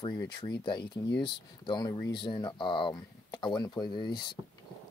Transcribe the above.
Free retreat that you can use. The only reason I wouldn't play these.